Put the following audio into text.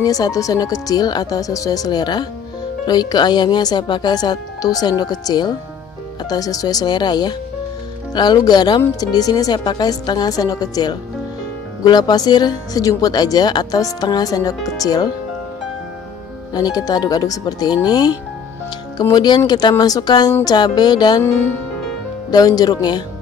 Ini 1 sendok kecil atau sesuai selera. Royco ayamnya saya pakai 1 sendok kecil atau sesuai selera ya. Lalu garam di sini saya pakai setengah sendok kecil. Gula pasir sejumput aja atau setengah sendok kecil. Nah, ini kita aduk-aduk seperti ini. Kemudian kita masukkan cabai dan daun jeruknya.